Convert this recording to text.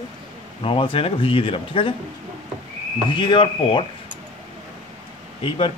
Normal স্যালাইনটাকে ভিজিয়ে দিলাম, ঠিক আছে। ভিজিয়ে দেওয়ার পর এইবার